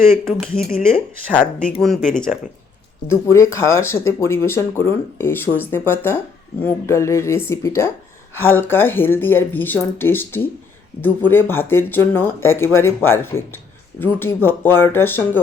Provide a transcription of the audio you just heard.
একটু ঘি দিলে স্বাদ দ্বিগুণ বেড়ে যাবে। দুপুরে খাওয়ার সাথে পরিবেশন করুন এই সজনে পাতা মুগ ডালের রেসিপিটা। হালকা, হেলদি আর ভীষণ টেস্টি। দুপুরে ভাতের জন্য একেবারে পারফেক্ট। রুটি পরোটার সঙ্গে।